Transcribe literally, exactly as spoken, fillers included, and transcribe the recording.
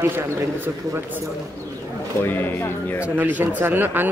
Dicembre in disoccupazione. Poi niente. Ci hanno licenziato, hanno